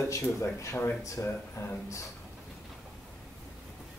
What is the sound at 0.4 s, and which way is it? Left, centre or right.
Speech, left.